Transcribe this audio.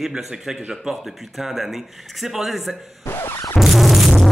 Secret que je porte depuis tant d'années. Ce qui s'est passé, c'est...